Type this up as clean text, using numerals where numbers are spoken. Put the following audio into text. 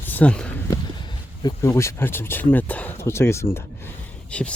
선 658.7m 도착했습니다.